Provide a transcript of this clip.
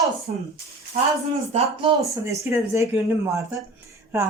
Olsun. Ağzınız tatlı olsun. Eskiden bize gönlüm vardı.